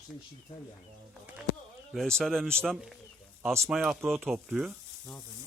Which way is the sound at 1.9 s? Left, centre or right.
Centre.